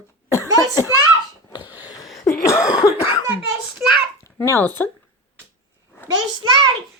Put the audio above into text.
Beşler. Anne beşler. Ne olsun? Beşler.